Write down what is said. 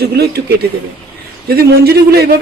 একটু কেটে দেবে। যদি মঞ্জুরিগুলো এভাবে।